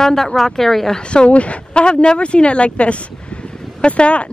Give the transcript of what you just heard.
Around that rock area. So I have never seen it like this. What's that?